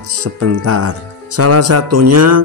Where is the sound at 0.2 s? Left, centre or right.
Right.